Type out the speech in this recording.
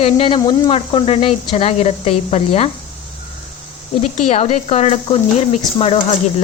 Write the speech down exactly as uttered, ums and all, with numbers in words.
ಎಣ್ಣೆನ ಮುಂದೆ ಮಾಡಿಕೊಂಡ್ರೇ ಇದು ಚೆನ್ನಾಗಿರುತ್ತೆ ಈ ಪಲ್ಯ. ಇದಕ್ಕೆ ಯಾವುದೇ ಕಾರಣಕ್ಕೂ ನೀರು ಮಿಕ್ಸ್ ಮಾಡೋ ಹಾಗಿಲ್ಲ.